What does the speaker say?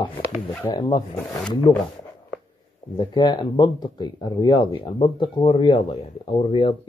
في الذكاء اللفظي يعني اللغة. الذكاء المنطقي الرياضي، المنطق هو الرياضة يعني أو الرياض.